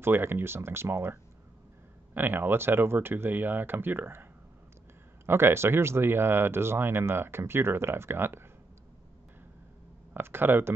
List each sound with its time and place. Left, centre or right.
0.0 s speech: right
2.1 s speech: right
10.1 s speech: right